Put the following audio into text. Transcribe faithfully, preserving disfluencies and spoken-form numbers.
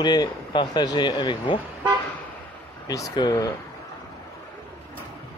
Voulais partager avec vous, puisque.